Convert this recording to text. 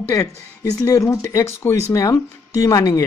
X, इसलिए root x को इसमें हम टी मानेंगे।